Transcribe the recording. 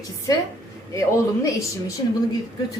İkisi oğlumla eşimin. Şimdi bunu götür.